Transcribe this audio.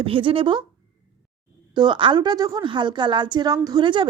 ভেজে নেব। তো আলুটা যখন হালকা লালচে রং ধরে যাবে।